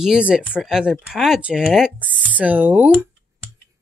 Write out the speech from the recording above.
Use it for other projects. So.